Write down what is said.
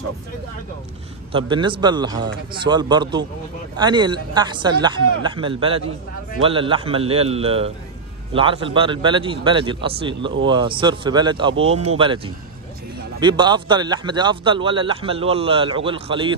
طب بالنسبة للسؤال برضو، أنهي الأحسن لحمة، اللحمة البلدي ولا اللحمة اللي هي اللي عارف البقر البلدي، البلدي الأصلي اللي هو صرف بلد أبوه وأمه بلدي، بيبقى أفضل اللحمة دي أفضل ولا اللحمة اللي هو العجول الخليط؟